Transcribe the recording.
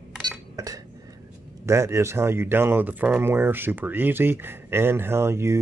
That is how you download the firmware, super easy, and how you